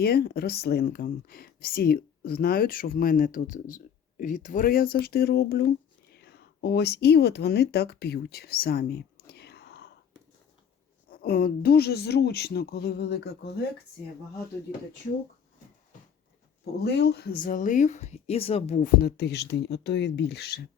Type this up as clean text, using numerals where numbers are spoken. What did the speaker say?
Рослинкам. Всі знають, що в мене тут відтвори я завжди роблю. Ось, і от вони так п'ють самі. Дуже зручно, коли велика колекція, багато діточок. Полив, залив і забув на тиждень, а то і більше.